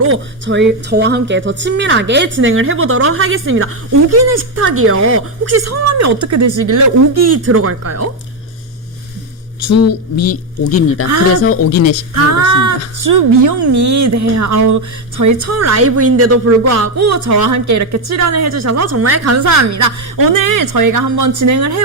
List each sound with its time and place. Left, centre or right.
0.0 s speech: right
9.6 s speech: left
13.0 s a woman's voice: right